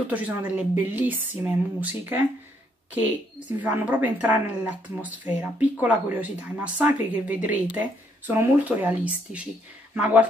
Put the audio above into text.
Sotto ci sono delle bellissime musiche che vi fanno proprio entrare nell'atmosfera. Piccola curiosità, i massacri che vedrete sono molto realistici, ma